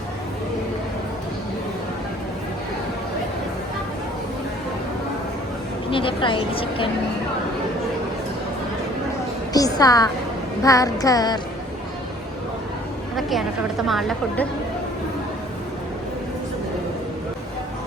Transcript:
പിന്നെ ഇത് fried chicken, pizza, burger, അതൊക്കെയാണ് കേട്ടോ ഇവിടുത്തെ മാളിലെ ഫുഡ്.